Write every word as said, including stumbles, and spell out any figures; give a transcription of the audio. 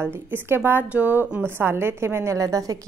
दी। इसके बाद जो मसाले थे मैंने अलहदा से।